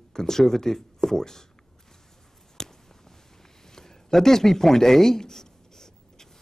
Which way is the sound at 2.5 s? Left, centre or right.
Centre.